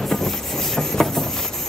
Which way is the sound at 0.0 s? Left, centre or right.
Centre.